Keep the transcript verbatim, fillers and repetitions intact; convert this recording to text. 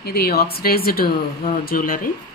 ఇది oxidised jewellery.